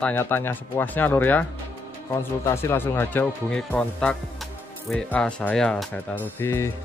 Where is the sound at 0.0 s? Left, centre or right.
Centre.